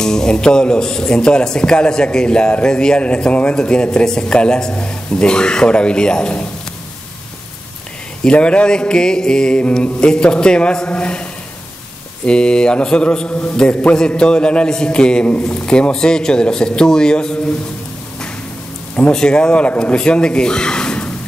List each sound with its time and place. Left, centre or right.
0.0 s a man's voice: centre
8.2 s a man's voice: left
12.3 s a man's voice: centre
19.1 s a man's voice: centre